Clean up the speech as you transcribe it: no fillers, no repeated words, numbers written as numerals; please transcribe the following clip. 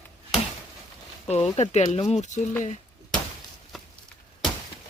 ഓ, കത്തിയാലിന് മൂർച്ചയില്ലേ?